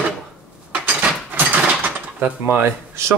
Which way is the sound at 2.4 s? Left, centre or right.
Right.